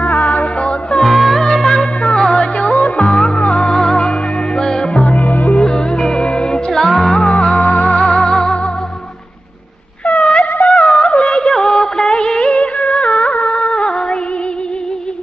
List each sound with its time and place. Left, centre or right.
0.0 s music: centre
0.6 s music: left
1.0 s music: centre
7.2 s music: centre
7.7 s music: centre
10.0 s wind instrument: centre
10.6 s music: centre
12.9 s music: centre